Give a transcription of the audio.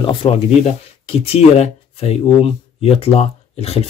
افرع جديدة كتيرة، فيقوم يطلع الخلفة.